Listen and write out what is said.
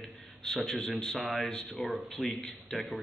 Such as incised or applique decorative.